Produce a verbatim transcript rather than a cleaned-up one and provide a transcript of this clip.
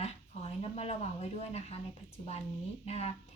ขอให้ระมัดระวังไว้ด้วยนะคะ ในปัจจุบันนี้นะคะ